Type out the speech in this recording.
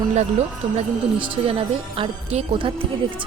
লাগলো তোমরা কিন্তু নিশ্চয় জানাবে, আর কে কোথার থেকে দেখছো।